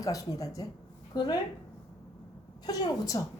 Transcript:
값입니다. 이제 그거를 표준으로 고쳐.